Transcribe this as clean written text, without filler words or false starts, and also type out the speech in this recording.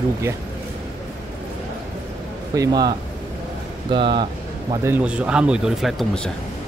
ꯏꯔꯨꯒꯦ꯫ ꯑꯩꯈꯣꯏ ꯏꯃꯥꯒ ꯃꯥꯗꯔ ꯏꯟ ꯂꯣꯁꯤꯁꯨ ꯑꯍꯥꯟꯕ ꯑꯣꯏꯗꯣꯔꯤ ꯐ꯭ꯂꯥꯏꯠ ꯇꯣꯡꯕꯁꯦ꯫